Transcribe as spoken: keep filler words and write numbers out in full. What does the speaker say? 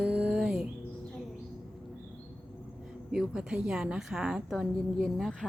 ย วิวพัทยานะคะ ตอนเย็นๆนะคะ